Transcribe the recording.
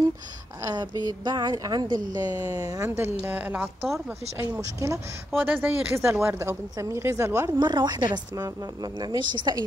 بيتباع عند العطار، مفيش اي مشكلة. هو ده زي غذاء الورد أو بنسميه غذاء الورد، مرة واحدة بس، ما بنعملش سقي.